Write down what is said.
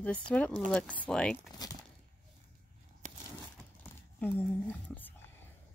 This is what it looks like.